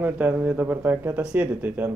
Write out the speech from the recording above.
Nu, ten dabar ta anketa sėdi, tai ten.